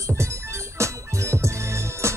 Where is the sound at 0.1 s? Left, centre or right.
Right.